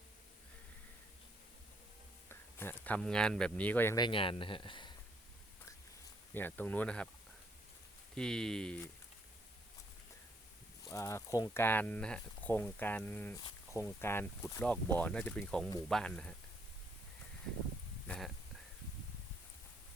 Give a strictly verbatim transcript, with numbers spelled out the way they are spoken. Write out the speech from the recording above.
นะทำงานแบบนี้ก็ยังได้งานนะฮะ เนี่ยตรงนู้นนะครับ ที่ อ่าโครงการนะฮะโครงการโครงการขุดลอกบ่อน่าจะเป็นของหมู่บ้านนะฮะ นะฮะ